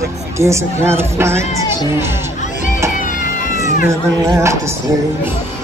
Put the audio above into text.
Guess I got a flight to change. Ain't nothing left to say.